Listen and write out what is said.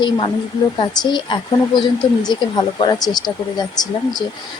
মানুষগুলোর কাছেই এখনও পর্যন্ত নিজেকে ভালো করার চেষ্টা করে যাচ্ছিলাম যে।